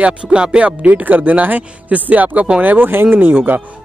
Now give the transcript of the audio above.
आपको यहाँ पे अपडेट कर देना है, जिससे आपका फ़ोन है वो हैंग नहीं होगा।